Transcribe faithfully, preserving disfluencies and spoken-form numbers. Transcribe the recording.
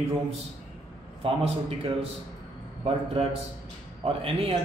Rooms, pharmaceuticals, bulk drugs or any other.